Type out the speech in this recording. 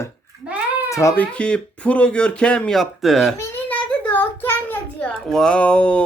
Ben. Tabii ki Pro Görkem yaptı. Geminin adı Görkem yazıyor. Wow.